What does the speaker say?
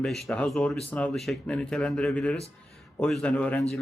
5 daha zor bir sınavdı şeklinde nitelendirebiliriz. O yüzden öğrenciler